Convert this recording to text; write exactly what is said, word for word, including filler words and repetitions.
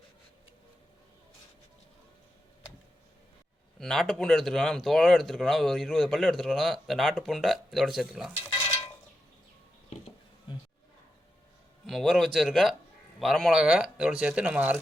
நாட்டு பூண்டு எடுத்துக்கலாம், நம்ம தோலோடு எடுத்துக்கலாம். ஒரு இருபது பல்லு எடுத்துக்கலாம். இந்த நாட்டு பூண்டை இதோட சேர்த்துக்கலாம். நம்ம ஊற வச்சுருக்க வரமிளகா இதோடு சேர்த்து நம்ம அரைச்சி.